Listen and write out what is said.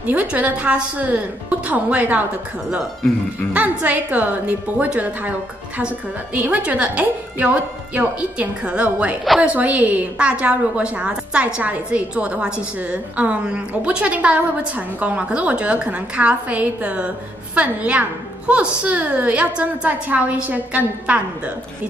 你会觉得它是不同味道的可乐，但这一个你不会觉得它是可乐，你会觉得哎，有一点可乐味。对，所以大家如果想要在家里自己做的话，其实我不确定大家会不会成功啊。可是我觉得可能咖啡的分量，或是要真的再挑一些更淡的，你。